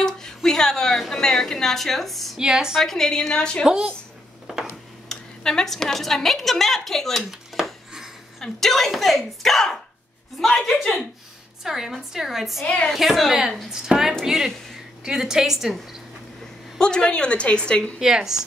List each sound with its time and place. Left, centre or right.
0.0 s a sound: centre
1.0 s speech: centre
2.3 s a woman's voice: centre
2.8 s a woman's voice: centre
3.6 s a woman's voice: centre
4.5 s a sound: centre
5.0 s a woman's voice: centre
8.4 s speech: centre
11.6 s speech: centre
12.6 s a woman's voice: centre
12.9 s a woman's voice: centre
16.7 s a woman's voice: centre
17.9 s a woman's voice: centre